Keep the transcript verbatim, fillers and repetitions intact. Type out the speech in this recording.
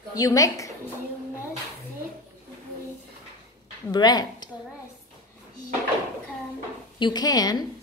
You make You make it with bread. Bread. You can You can.